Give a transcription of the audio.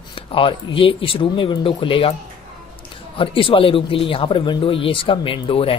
और ये इस रूम में विंडो खुलेगा और इस वाले रूम के लिए यहाँ पर विंडो है, ये इसका मेन डोर है।